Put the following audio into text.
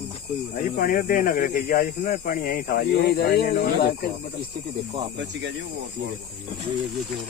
अरे पानी तो देने लग रहे थे आज इसमें पानी यही था। ये स्थिति देखो आप, ये देखो, ये।